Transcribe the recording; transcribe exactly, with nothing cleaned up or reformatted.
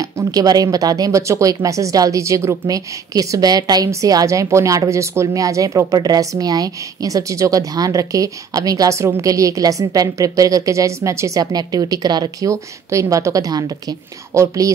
उनके बारे में बता दें। बच्चों को एक मैसेज डाल दीजिए ग्रुप में कि सुबह टाइम से आ जाएं, पौने आठ बजे स्कूल में आ जाएं, प्रॉपर ड्रेस में आएं, इन सब चीज़ों का ध्यान रखें। अपनी क्लासरूम के लिए एक lesson plan prepare करके जाएं जिसमें अच्छे से आपने एक्टिविटी करा रखी हो, तो इन बातों का ध्यान रखें। और प्लीज़।